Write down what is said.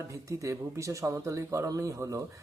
ভিত্তিতে ভূপৃষ্ঠ সমতলীকরণই হলো।